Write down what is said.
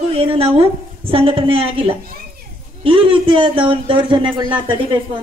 ಏನು ನಾವು ಸಂಘಟನೆ ಆಗಿಲ್ಲ. ಈ ರೀತಿಯ ದೌರ್ಜನ್ಯಗಳನ್ನ ತಡಿಬೇಕು.